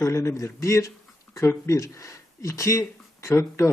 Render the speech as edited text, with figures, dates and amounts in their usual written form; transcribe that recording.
Söylenebilir. 1 kök 1, 2 kök 4.